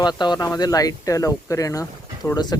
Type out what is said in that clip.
वातावरणामध्ये लाईट लवकर येणं थोडंसं.